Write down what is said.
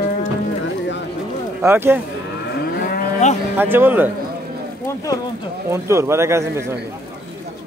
Aka? Qancha bo'ldi? 14, 14. 14, barakasini bersin aka.